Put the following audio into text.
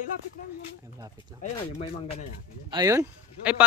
Lapit lang yun. Ay, malapit lang. Ayun, yung may mangga na yan. Ayun. Ay,